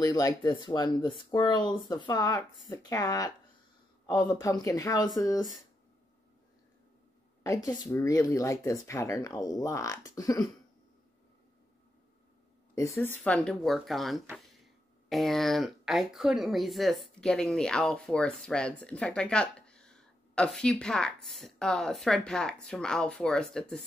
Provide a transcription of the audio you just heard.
Really like this one. The squirrels, the fox, the cat, all the pumpkin houses. I just really like this pattern a lot. This is fun to work on. And I couldn't resist getting the OwlForest threads. In fact, I got a few packs, thread packs from OwlForest at the